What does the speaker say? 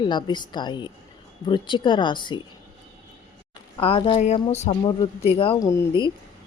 లభిస్తాయి. వృశ్చిక రాశి. ఆదాయము సమృద్ధిగా ఉంది.